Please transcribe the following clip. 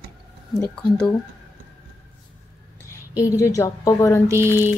ଦେଖନ୍ତୁ, ଏଇଠି ଯେଉଁ ଜପ କରନ୍ତି।